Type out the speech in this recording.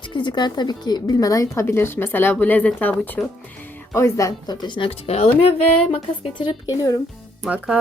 Küçük çocuklar tabii ki bilmeden yutabilir. Mesela bu lezzetli havuçu. O yüzden 4 yaşından küçükler alamıyor ve makas getirip geliyorum. Makas.